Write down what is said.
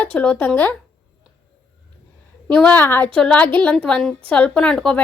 ಚಲೋ ತಂಗ. ನೀವು ಚಲೋ ಆಗಿಲ್ಲ ಅಂತ ಒಂದು ಸ್ವಲ್ಪ.